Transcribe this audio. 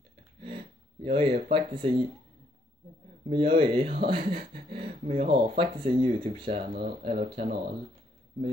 Jag är faktiskt en... Men jag har faktiskt en YouTube-channel, eller kanal. Men